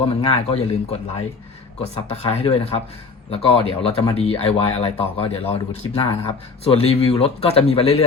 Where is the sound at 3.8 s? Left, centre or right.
Centre.